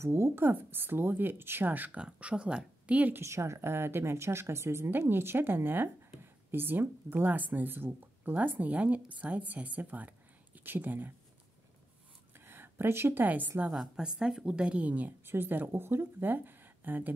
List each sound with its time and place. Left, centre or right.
0.0 s a woman's voice: right
2.0 s speech: centre
3.2 s a woman's voice: right
12.4 s a sound: right
13.2 s speech: right
13.7 s speech: centre; by 15.1 s right
15.2 s a woman's voice: right